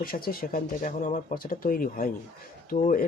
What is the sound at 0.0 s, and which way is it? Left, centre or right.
Speech, left.